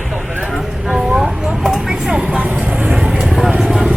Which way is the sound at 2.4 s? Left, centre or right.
Right.